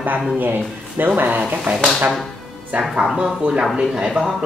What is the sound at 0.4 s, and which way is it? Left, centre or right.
A woman's voice, right.